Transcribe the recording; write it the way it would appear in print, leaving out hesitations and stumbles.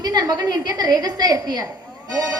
ನನ್ನ ಮಗನ ಹೆಂಡತಿ ಅಂತ ರೇಗಿಸ್ತಾ ಇರ್ತೀಯ. ಹೋಗ.